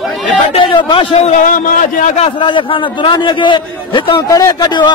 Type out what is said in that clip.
بڊي جو باشعور عوام آ، جنهن آغا سراج خان دراني کي هتان تڙي ڪڍيو آ.